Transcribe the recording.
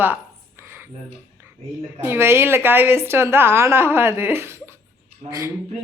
இல்லை இல்லை, வெயிலில். நீ வெயிலில் காய் வச்சுட்டு வந்தால் ஆன் ஆகாது. நான்.